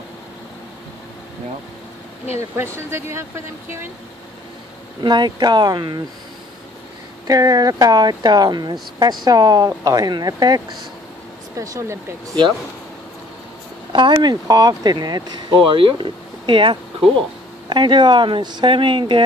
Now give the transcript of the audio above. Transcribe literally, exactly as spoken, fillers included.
Yeah. Any other questions that you have for them, Kieran? Like, um, they're about, um, Special Olympics. Special Olympics. Yep. I'm involved in it. Oh, are you? Yeah. Cool. I do, um, swimming.